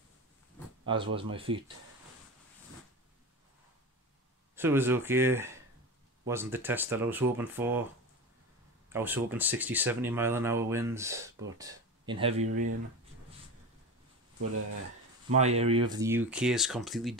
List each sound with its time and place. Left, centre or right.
0.8 s speech: centre
4.6 s speech: centre
12.4 s speech: right
15.3 s speech: centre